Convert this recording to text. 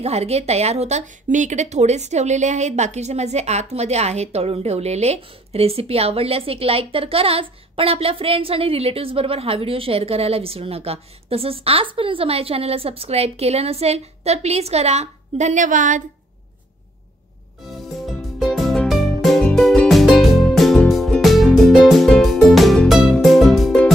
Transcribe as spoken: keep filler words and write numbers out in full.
घारगे तयार होतात. मी इकडे थोडेच ठेवलेले आहेत, बाकीचे माझे आतमध्ये आहेत तळून ठेवलेले. रेसिपी आवडल्यास एक लाईक तर कराच, पण आपल्या फ्रेंड्स आणि रिलेटिव्ह बरोबर हा व्हिडिओ शेअर करायला विसरू नका. तसंच आजपर्यंत माझ्या चॅनलला सबस्क्राईब केलं नसेल तर प्लीज करा. धन्यवाद.